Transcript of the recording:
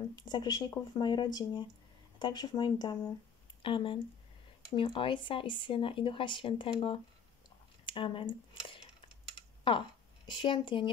Za grzeszników w mojej rodzinie, a także w moim domu. Amen. W imię Ojca i Syna, i Ducha Świętego. Amen. O, święty Janie.